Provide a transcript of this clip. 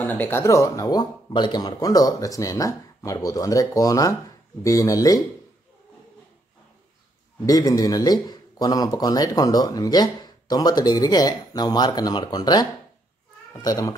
ಬೇಕಾದರೂ ನಾವು ಬಳಕೆ ಮಾಡಿಕೊಂಡು ರಚನೆಯನ್ನು ಮಾಡ್ಬೋದು. ಅಂದರೆ ಕೋನ ಬಿನಲ್ಲಿ, ಬಿ ಬಿಂದುವಿನಲ್ಲಿ ಕೋನ ಮಾಪಕವನ್ನು ಇಟ್ಕೊಂಡು ನಿಮಗೆ 90 ಡಿಗ್ರಿಗೆ ನಾವು ಮಾರ್ಕನ್ನು ಮಾಡಿಕೊಂಡ್ರೆ, ಅರ್ಥ ಆಯ್ತಾ ಮಕ್ಕಳೇ?